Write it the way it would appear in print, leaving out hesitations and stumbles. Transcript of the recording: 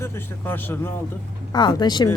İşte karşılığını aldık. Aldın şimdi.